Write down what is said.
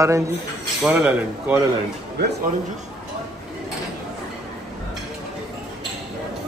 रहे हैं जी। Coral Island, Coral Island. Where is orange juice?